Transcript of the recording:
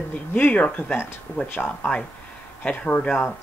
The New York event, which I had heard.